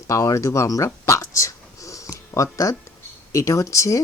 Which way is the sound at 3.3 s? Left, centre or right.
Left.